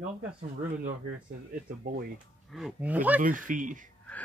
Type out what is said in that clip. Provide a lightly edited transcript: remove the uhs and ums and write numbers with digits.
Y'all got some ribbons over here that says it's a boy. What? With blue feet.